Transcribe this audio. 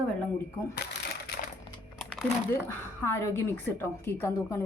വെള്ളം കുടിക്കും. പിന്നെ അത് ആരോഗ്യ മിക്സ് കേട്ടോ, കീക്കാൻ തൂക്കാൻ.